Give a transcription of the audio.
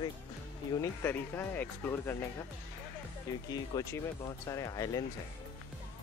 एक यूनिक तरीका है एक्सप्लोर करने का, क्योंकि कोची में बहुत सारे आइलैंड्स हैं।